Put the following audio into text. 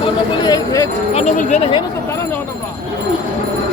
কর্ণফুলী জেনে হেন তো তারা নেওয়া আমরা।